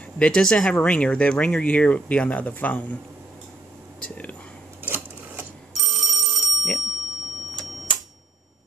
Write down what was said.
That doesn't have a ringer. The ringer you hear will be on the other phone, too. Yep.